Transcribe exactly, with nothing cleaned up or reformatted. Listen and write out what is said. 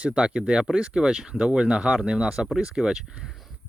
Так іде оприскувач, довольно гарний у нас оприскувач.